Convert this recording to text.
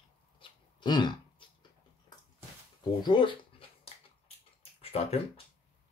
Получилось. Кстати.